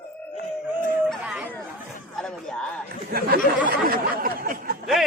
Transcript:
தலைவலியா?